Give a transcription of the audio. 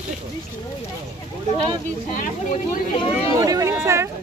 Good evening sir.